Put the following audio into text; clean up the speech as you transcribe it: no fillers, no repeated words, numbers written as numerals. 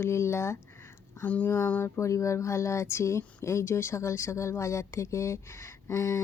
আলহামদুলিল্লাহ, আমিও আমার পরিবার ভালো আছি। এই যে সকাল সকাল বাজার থেকে।